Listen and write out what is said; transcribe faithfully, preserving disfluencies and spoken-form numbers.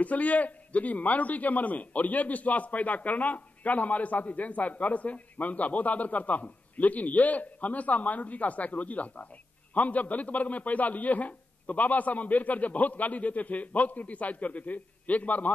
इसलिए यदि माइनॉरिटी के मन में और ये विश्वास पैदा करना, कल हमारे साथी जैन साहब कर रहे थे, मैं उनका बहुत आदर करता हूं, लेकिन ये हमेशा माइनॉरिटी का साइकोलॉजी रहता है। हम जब दलित वर्ग में पैदा लिए हैं तो बाबा साहब अम्बेडकर जब बहुत गाली देते थे, बहुत क्रिटिसाइज करते थे, एक बार।